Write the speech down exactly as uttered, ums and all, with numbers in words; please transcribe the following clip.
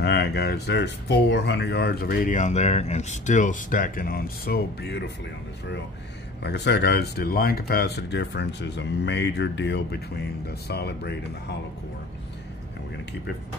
All right, guys, there's four hundred yards of eighty on there and still stacking on so beautifully on this reel. Like I said, guys, the line capacity difference is a major deal between the solid braid and the hollow core. And we're gonna keep it